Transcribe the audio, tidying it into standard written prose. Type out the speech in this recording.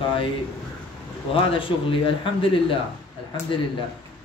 وهذا شغلي، الحمد لله الحمد لله.